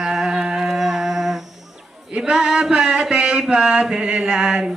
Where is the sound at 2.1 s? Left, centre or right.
Centre.